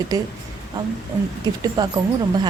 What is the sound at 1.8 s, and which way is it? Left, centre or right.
Speech, centre.